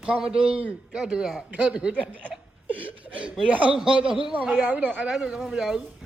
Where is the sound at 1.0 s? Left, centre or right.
Centre.